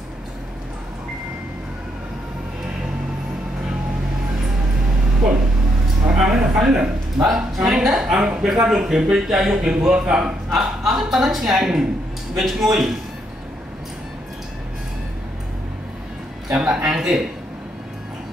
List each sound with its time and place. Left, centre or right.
6.0 s a sound: centre
6.7 s speech: right
7.3 s speech: centre
10.5 s a man's voice: centre
16.4 s speech: centre